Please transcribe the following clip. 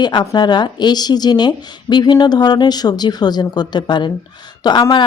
আপনারা এই সিজনে বিভিন্ন ধরনের সবজি ফ্রোজেন করতে পারেন। তো আমার